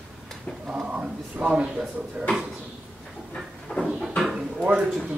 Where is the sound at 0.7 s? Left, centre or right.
Right.